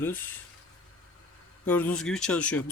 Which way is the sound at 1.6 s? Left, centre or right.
Centre.